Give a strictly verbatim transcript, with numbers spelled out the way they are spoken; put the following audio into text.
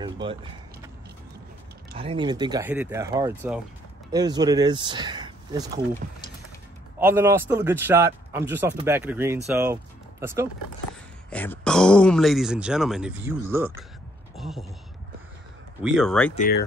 But I didn't even think I hit it that hard, so it is what it is. It's cool. All in all, still a good shot. I'm just off the back of the green, so let's go. And boom, ladies and gentlemen, if you look, oh, we are right there.